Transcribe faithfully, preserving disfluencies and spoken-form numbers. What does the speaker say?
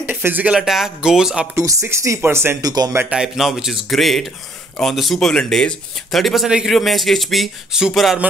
Physical attack goes up to sixty percent to combat type now, which is great on the supervillain days. thirty percent increase of max H P, super armor.